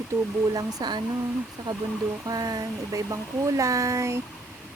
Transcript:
Tubo lang sa ano, sa kabundukan. Iba-ibang kulay.